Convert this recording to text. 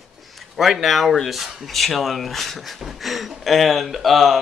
Right now we're just chilling and.